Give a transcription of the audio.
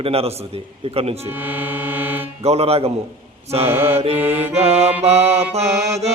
1.5 శృతి. ఇక్కడ నుంచి గౌళరాగము సరి గ మ ప ద.